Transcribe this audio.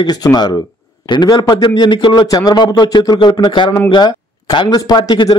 వ్యతిరేకిస్తున్నారు. 2018 ఎన్నికల్లో చంద్రబాబుతో చేతులు కలిపిన కారణంగా కాంగ్రెస్ పార్టీకి.